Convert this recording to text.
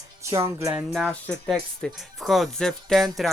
Ciągle nasze teksty, wchodzę w ten track.